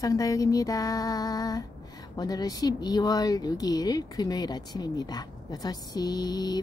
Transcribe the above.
정다육입니다. 오늘은 12월 6일 금요일 아침입니다. 6시.